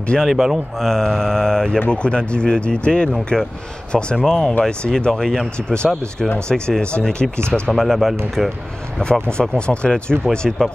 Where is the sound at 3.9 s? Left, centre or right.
Centre.